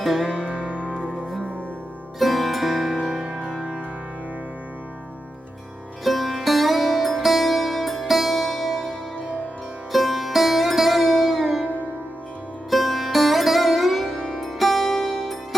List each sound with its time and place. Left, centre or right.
0.0 s music: centre
0.4 s music: left
2.1 s music: centre
6.1 s music: centre
9.9 s music: centre
12.7 s sitar: centre